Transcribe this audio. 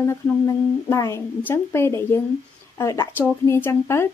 នៅក្នុងនឹងដែរ។ អញ្ចឹងពេលដែលយើងដាក់ចូលគ្នាអញ្ចឹងទៅ។